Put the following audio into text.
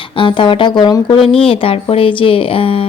তাওয়াটা গরম করে নিয়ে তারপরে এই যে।